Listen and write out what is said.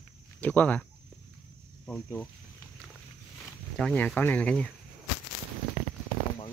Chứ quá à. Con chuột. Cho nhà có này là cả nhà.